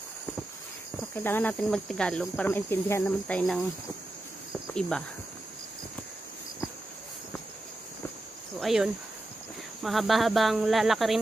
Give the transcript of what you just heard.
So, kailangan natin magtagalog para maintindihan naman tayo ng iba. So, ayun. Mahaba-habang lalakarin.